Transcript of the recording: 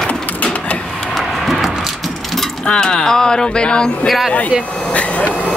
Ah, oh, Robeno, grazie.